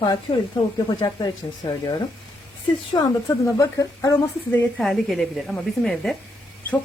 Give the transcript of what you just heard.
Körili tavuk yapacaklar için söylüyorum. Siz şu anda tadına bakın. Aroması size yeterli gelebilir. Ama bizim evde çok